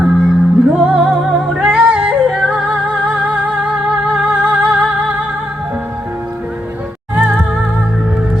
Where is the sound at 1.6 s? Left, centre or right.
Centre.